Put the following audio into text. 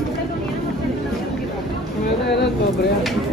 Meron, pobre.